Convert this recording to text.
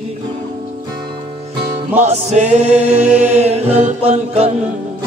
Mahse Lalpan kan.